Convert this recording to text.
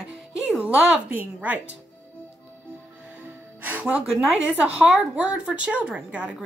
He loved being right. Well, good night is a hard word for children, God agreed.